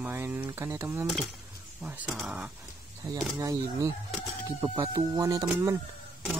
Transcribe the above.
Mainkan ya teman-teman tuh. Wah, sayangnya ini di bebatuan ya teman-teman.